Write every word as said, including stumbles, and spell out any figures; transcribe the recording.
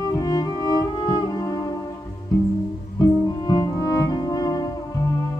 (no speech)